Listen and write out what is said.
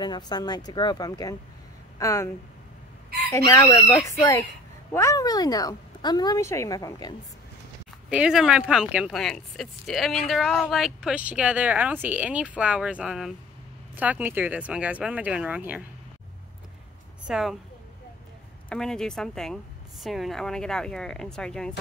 Enough sunlight to grow a pumpkin. And now it looks like, well, I don't really know. Let me show you my pumpkins. These are my pumpkin plants. I mean, they're all like pushed together. I don't see any flowers on them. Talk me through this one, guys. What am I doing wrong here? So I'm gonna do something soon. I want to get out here and start doing something.